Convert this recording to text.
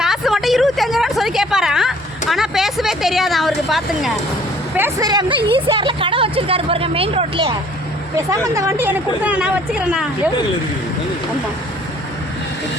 காசு மட்டும் 25 ரூபான்னு சொல்லி கேட்பாராம். ஆனால் பேசவே தெரியாதான் அவருக்கு. பார்த்துங்க, பேச தெரியாம தான் ஈசிஆரில் கடை வச்சிருக்காரு பாருங்க மெயின் ரோட்லேயே. பேசாமல் இந்த வண்டி எனக்கு கொடுத்தா நான் வச்சுக்கிறேண்ணா. ஆமாம்.